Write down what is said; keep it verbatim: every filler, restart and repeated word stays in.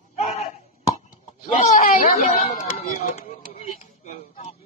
Yes.